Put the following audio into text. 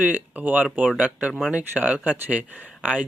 হওয়ার পর ডাক্তার মানিক সাহার কাছে।